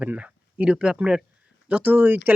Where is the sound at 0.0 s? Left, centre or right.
Centre.